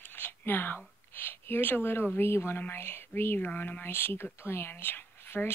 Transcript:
Now, here's a little rerun of my secret plans. First.